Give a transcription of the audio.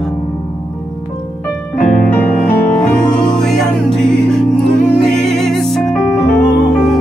Uyandincumisa.